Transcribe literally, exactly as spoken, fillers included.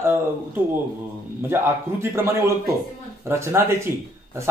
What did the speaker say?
तो म्हणजे आकृतीप्रमाणे ओळखतो, रचना त्याची.